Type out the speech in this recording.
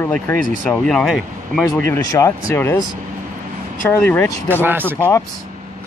Like crazy. So, you know, hey, I might as well give it a shot, see how it is. Charlie Rich, another one for Pops.